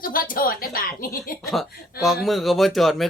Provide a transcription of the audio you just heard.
ก็บ่จอดได้บาทนี้ กวักมือก็บ่จอดแม่